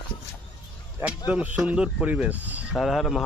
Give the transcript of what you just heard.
একদম সুন্দর পরিবেশ। হর হর।